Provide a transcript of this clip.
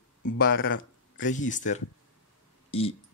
Barra register y.